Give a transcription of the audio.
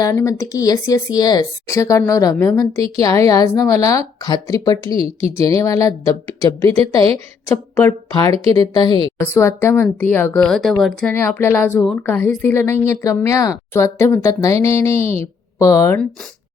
आणि म्हणते की yes yes yes. प्रेक्षकांनो, रम्या म्हणते की आई, आज ना मला खात्री पटली की जेनेवाला जब भी देता है छप्पड फाडके देता है. वसू आत्या म्हणते, अगं त्या वरच्याने आपल्याला अजून काहीच दिलं नाहीये रम्या. वसू आत्या म्हणतात, नाही नाही नाही, पण.